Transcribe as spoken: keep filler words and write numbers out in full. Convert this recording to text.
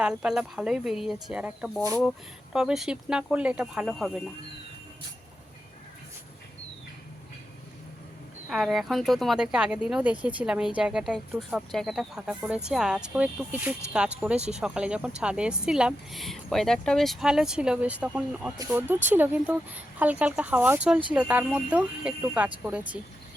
ডালপালা ভালোই বেরিয়েছে। আর একটা বড় টবে শিফট না করলে এটা ভালো হবে না। আর এখন তো তোমাদেরকে আগের দিনও দেখিয়েছিলাম এই জায়গাটা একটু সব জায়গাটা ফাঁকা করেছি। আর আজকেও একটু কিছু কাজ করেছি। সকালে যখন ছাদে এসেছিলাম ওয়েদারটা বেশ ভালো ছিল, বেশ তখন অত রোদ্দুর ছিল কিন্তু হালকা হালকা হাওয়াও চলছিল, তার মধ্যেও একটু কাজ করেছি।